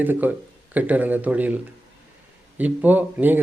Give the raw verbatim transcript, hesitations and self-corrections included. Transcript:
கிட்ட இருந்த தொழில். இப்போது நீங்கள்.